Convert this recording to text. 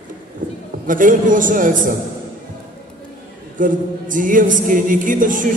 На ковер приглашаются Гордиевский Никита Щучинск.